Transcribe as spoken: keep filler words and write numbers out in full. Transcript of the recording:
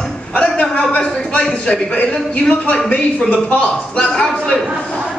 I don't know how best to explain this, Jamie, but it look, you look like me from the past. That's absolute.